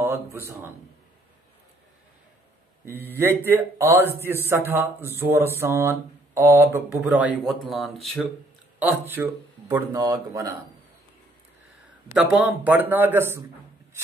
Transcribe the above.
وُزان۔ ییٚتہِ آز تہِ سٮ۪ٹھاہ زورٕ سان آب بُبرایہِ وۄتلان چھِ، اتھ چھِ بٔڑ ناگ ونان۔ دپان بڑناگس۔